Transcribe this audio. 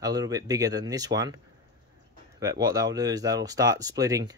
A little bit bigger than this one. But what they'll do is they'll start splitting.